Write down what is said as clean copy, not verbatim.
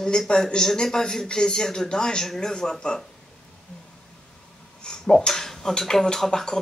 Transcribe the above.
Je n'ai pas vu le plaisir dedans et je ne le vois pas. Bon. En tout cas, vos trois parcours.